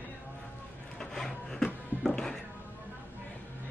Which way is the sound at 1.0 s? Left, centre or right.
Centre.